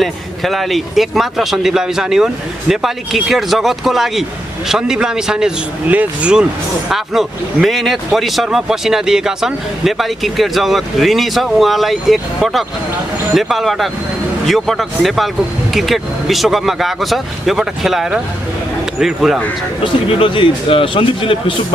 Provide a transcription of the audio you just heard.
खेलाडी एकमात्र सन्दीप लामिछाने हुन्। नेपाली क्रिकेट जगतको लागि सन्दीप लामिछानेले जुन आफ्नो मेहनत, परिश्रम, पसिना दिएका छन्, नेपाली क्रिकेट जगत ऋणी छ। उहाँलाई एक पटक नेपालबाट यो पटक नेपालको क्रिकेट विश्वकपमा गएको छ, यो पटक खेलाएर ऋण पुरा हुन्छ। जस्तो कि विप्लवजी, सन्दीपजीले फेसबुक।